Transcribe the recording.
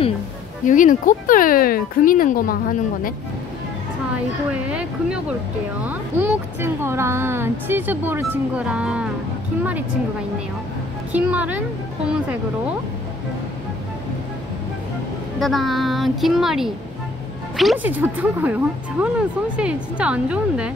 여기는 커플 꾸미는 것만 하는 거네. 자, 이거에 꾸며볼게요. 오목 친구랑 치즈볼 친구랑 김말이 친구가 있네요. 김말은 검은색으로. 짜잔, 김말이. 솜씨 좋다고요? 저는 솜씨 진짜 안 좋은데.